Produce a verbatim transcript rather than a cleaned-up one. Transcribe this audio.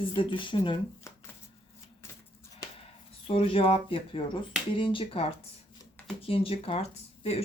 Siz de düşünün. Soru cevap yapıyoruz. Birinci kart, ikinci kart ve